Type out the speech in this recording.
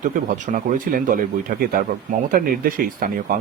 ভৎসনা করেছিলেন দলের বৈঠকে। তারপর মমতার নির্দেশেই স্থানীয়।